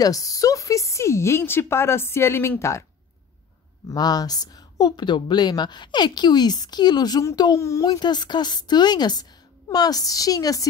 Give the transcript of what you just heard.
Suficiente para se alimentar. Mas o problema é que o esquilo juntou muitas castanhas, mas tinha se